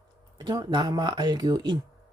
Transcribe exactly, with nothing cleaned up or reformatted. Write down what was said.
그죠? 남아 알규인.